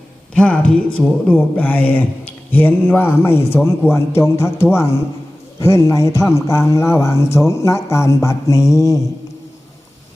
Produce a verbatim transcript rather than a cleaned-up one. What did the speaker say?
ถ้าภิกษุรูปใด เห็นว่าไม่สมควรจงทักท้วง ขึ้นในท่ามกลางระหว่างสงฆ์ณการบัดนี้